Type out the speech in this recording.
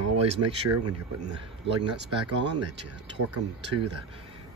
Always make sure when you're putting the lug nuts back on that you torque them to the